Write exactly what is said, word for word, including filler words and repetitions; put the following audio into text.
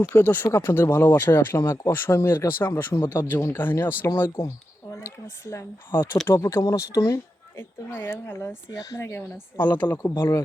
প্রিয় দর্শক, আপনাদের ভালোবাসায় আসলাম এক অসহায় মেয়ের কাছে, আমরা শুনবো তার জীবন কাহিনী। আসসালামু আলাইকুম। ওয়ালাইকুম আসসালাম। হ্যাঁ, ছোট্ট আপু, কেমন আছো তুমি? এই তো ভাইয়া ভালো আছি, আপনারা কেমন আছেন? আল্লাহ তাআলা খুব ভালো।